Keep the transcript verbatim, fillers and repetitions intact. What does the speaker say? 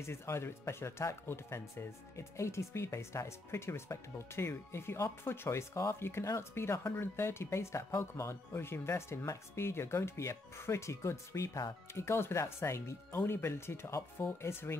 Either its special attack or defenses. Its eighty speed base stat is pretty respectable too. If you opt for Choice Scarf, you can outspeed a hundred thirty base stat Pokemon, or if you invest in max speed, you're going to be a pretty good sweeper. It goes without saying, the only ability to opt for is Serene.